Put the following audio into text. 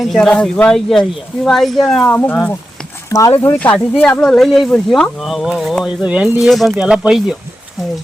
પીવા આવી ગયા છે. પીવા આવી ગયા અમુક. માલે થોડી કાઠી થઈ, આપણે લઈ લેવી પડશે હો. હા, ઓ એ તો વેન લઈએ, પણ પેલા પઈ ગયો.